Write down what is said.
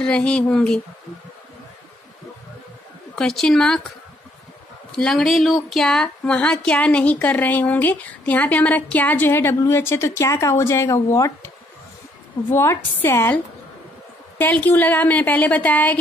रहे होंगे, question mark. लंगड़े लोग क्या वहाँ क्या नहीं कर रहे होंगे, तो यहाँ पे हमारा क्या जो है WH है, तो क्या का हो जाएगा what. What shall, shall क्यों लगा, मैंने पहले बताया कि।